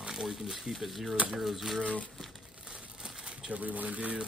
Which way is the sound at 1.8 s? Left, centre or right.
Left.